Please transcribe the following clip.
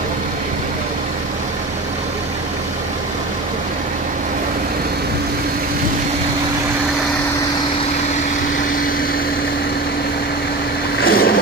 (no speech)